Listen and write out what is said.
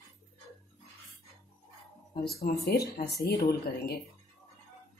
अब इसको हम फिर ऐसे ही रोल करेंगे।